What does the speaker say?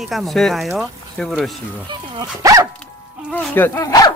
가 뭔가요? 쇠브러쉬 이거. 야.